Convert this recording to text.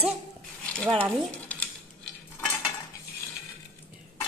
এবার আমি।